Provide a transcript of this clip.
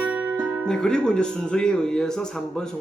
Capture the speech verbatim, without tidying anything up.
네, 그리고 이제 순서에 의해서 삼 번.